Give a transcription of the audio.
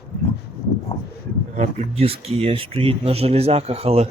А тут диски є, стоїть на железяках, але.